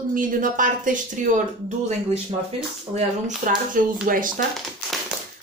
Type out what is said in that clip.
Milho na parte exterior dos English Muffins. Aliás, vou mostrar-vos, eu uso esta.